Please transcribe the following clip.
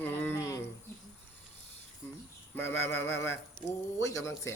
มามามามามาโอ้ยกำลังแสบ